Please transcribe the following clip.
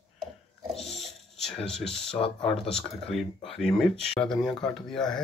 6 से 7, 8, 10 के करीब हरी मिर्च, हरा धनिया काट दिया है।